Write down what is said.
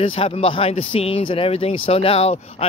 This happened behind the scenes and everything. So now